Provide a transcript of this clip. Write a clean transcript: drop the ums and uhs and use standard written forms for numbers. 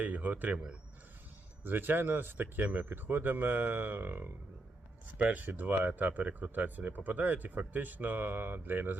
Його отримують. Звичайно, з такими підходами в перші два етапи рекрутації не попадають, і фактично для іноземців.